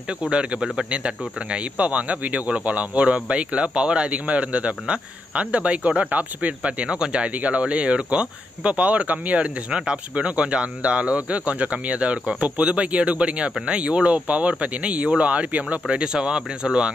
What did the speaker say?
கூட இருக்க பெல் பட்டனையும் தட்டு விட்டுருங்க. இப்போ வாங்க வீடியோக்குள்ளே போகலாம். ஒரு பைக்கில் பவர் அதிகமாக இருந்தது அப்படின்னா அந்த பைக்கோட டாப் ஸ்பீட் பார்த்தீங்கன்னா கொஞ்சம் அதிக அளவுலேயே இருக்கும். இப்போ பவர் கம்மியாக இருந்துச்சுன்னா டாப் ஸ்பீடும் கொஞ்சம் அந்த அளவுக்கு கொஞ்சம் கம்மியாக தான் இருக்கும். இப்போ புது பைக் எடுக்க போறீங்க அப்படின்னா இவ்வளோ பவர் பார்த்தீங்கன்னா இவ்வளோ ஆர்பிஎம்ல ப்ரொடியூஸ் ஆகும் அப்படின்னு சொல்லுவாங்க.